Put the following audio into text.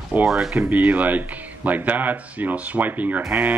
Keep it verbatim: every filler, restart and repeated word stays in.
Or it can be like, like that, you know, swiping your hand.